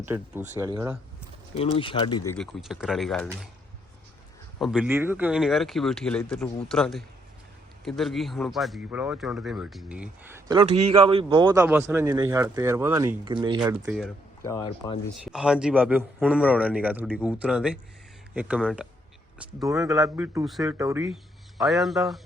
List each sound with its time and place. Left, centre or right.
0.0 s speech: centre
1.5 s speech: centre
2.4 s a man's voice: centre
4.6 s a man's voice: centre
13.8 s a man's voice: centre
15.2 s a man's voice: centre